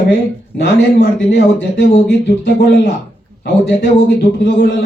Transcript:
ನಾನೇನ್ ಮಾಡ್ತೀನಿ, ಅವ್ರ ಜೊತೆ ಹೋಗಿ ದುಡ್ಡು ತಗೊಳ್ಳಲ್ಲ, ಅವ್ರ ಜೊತೆ ಹೋಗಿ ದುಡ್ಡು ತಗೊಳ್ಳಲ್ಲ.